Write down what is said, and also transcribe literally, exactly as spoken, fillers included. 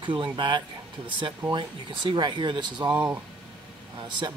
Cooling back to the set point. You can see right here this is all uh, set.